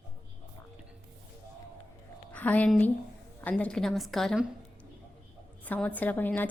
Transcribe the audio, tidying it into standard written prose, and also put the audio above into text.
Hi అండి, అందరికీ నమస్కారం. సంవత్సరమైనా.